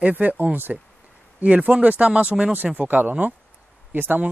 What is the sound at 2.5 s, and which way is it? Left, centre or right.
Speech, right.